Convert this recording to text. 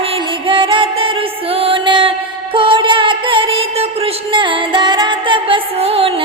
राहिली घरात रुसून, खोड्या करीत कृष्ण दारात बसून.